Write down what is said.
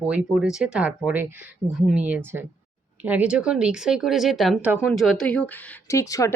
বই পড়েছে, তারপরে ঘুমিয়েছে। আগে যখন রিক্সায় করে যেতাম তখন যতই হোক ঠিক 6টা।